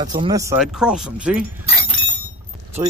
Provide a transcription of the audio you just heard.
That's on this side, cross them, see? So